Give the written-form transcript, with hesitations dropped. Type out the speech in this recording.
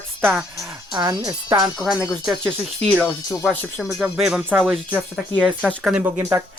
Stan kochanego życia cieszy chwilą, życiu właśnie przemywam, całe życie zawsze taki jest, naszukany Bogiem, tak.